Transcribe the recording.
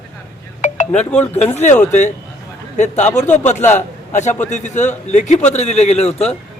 Nut bolt गंजले होते, ते ताबडतोब बदला अशा पद्धतीचं लेखी पत्र दिलं गेलं होतं.